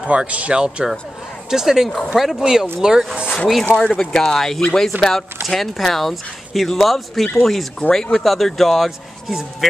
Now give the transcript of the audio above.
Park shelter. Just an incredibly alert sweetheart of a guy. He weighs about 10 pounds. He loves people. He's great with other dogs. He's very